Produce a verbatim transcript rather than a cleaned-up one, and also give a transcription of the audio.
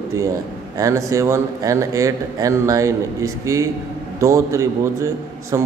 होती हैं। N seven, N eight, N nine, इसकी दो त्रिभुज।